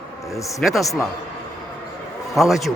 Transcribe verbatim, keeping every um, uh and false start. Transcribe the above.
Святослав Палатюк.